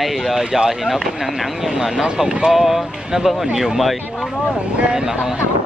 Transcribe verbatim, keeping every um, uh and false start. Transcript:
Thì uh, giờ thì nó cũng nắng nắng nhưng mà nó không có, nó vẫn còn nhiều mây nên là không.